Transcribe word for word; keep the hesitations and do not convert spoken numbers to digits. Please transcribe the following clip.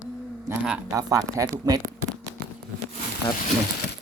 นะฮะกาฝากแท้ทุกเม็ด ครับนี่